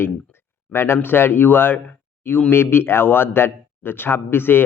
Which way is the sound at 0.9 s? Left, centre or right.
Left.